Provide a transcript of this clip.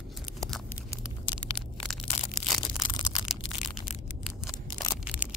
(no speech)